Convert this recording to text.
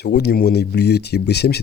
Сьогодні в мене Bluetti B70.